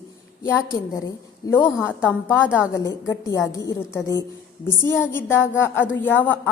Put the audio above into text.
ಯಾಕೆಂದರೆ ಲೋಹ ತಂಪಾದಾಗಲೇ ಗಟ್ಟಿಯಾಗಿ ಇರುತ್ತದೆ. ಬಿಸಿಯಾಗಿದ್ದಾಗ ಅದು ಯಾವ.